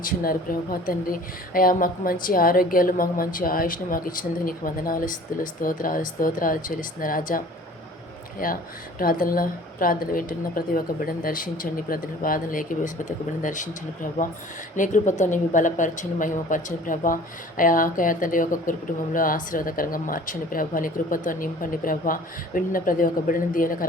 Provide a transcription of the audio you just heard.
ఉన్నారు ప్రభా తండ్రి. అయా, మాకు మంచి ఆరోగ్యాలు, మాకు మంచి ఆయుష్ను మాకు ఇచ్చినందుకు నీకు వందనాలు, స్తుతులు, స్తోత్రాలు, స్తోత్రాలు చెల్లిస్తున్న రాజా. అయా, ప్రార్థన వింటున్న ప్రతి ఒక్క బిడ్డను దర్శించండి. ప్రతి ప్రార్థనలు ఏకీభవిస్తున్న ప్రతి ఒక్క బిడ్డను దర్శించండి ప్రభా. నీ కృపతో నీవు బలపరచండి, మహిమపరచండి ప్రభా. అయా, అయా తండ్రి, ఒక్కొక్కరి కుటుంబంలో ఆశీర్వాదకరంగా మార్చండి ప్రభా. నీ కృపతో నింపండి ప్రభా. వింటున్న ప్రతి ఒక్క బిడ్డను దీవెనకరంగా.